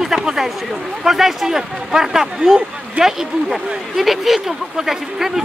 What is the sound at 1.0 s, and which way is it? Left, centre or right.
Speech, centre.